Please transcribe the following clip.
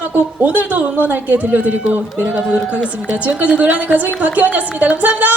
곡 오늘도 응원할게 들려드리고 내려가 보도록 하겠습니다. 지금까지 노래하는 가수인 박혜원이었습니다. 감사합니다.